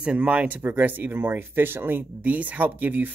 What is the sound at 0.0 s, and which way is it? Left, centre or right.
Speech, right.